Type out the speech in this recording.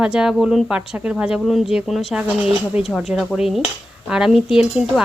ভাজা বলুন, পাট শাকের ভাজা বলুন, যে কোনো শাক আমি এইভাবেই ঝরঝরা করেই নিই। আর আমি তেল কিন্তু